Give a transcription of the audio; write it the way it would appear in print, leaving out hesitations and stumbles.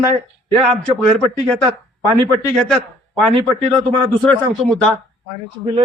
नाही. हे आमच्या घरपट्टी घेतात, पाणीपट्टी घेतात. पाणीपट्टीला तुम्हाला दुसरा सांगतो मुद्दा. पाण्याची बिल.